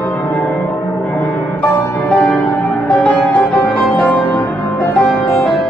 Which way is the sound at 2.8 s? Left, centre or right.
Left.